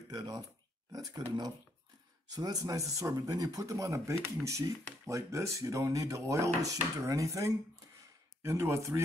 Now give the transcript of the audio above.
That off. That's good enough. So that's a nice assortment. Then you put them on a baking sheet like this. You don't need to oil the sheet or anything. Into a 3